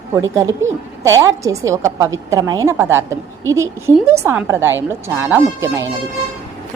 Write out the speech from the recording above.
పొడి కలిపి తయారు చేసే ఒక పవిత్రమైన పదార్థం. ఇది హిందూ సాంప్రదాయంలో చాలా ముఖ్యమైనది.